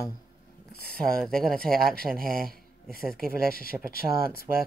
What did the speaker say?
So they're going to take action here. It says give relationship a chance, work.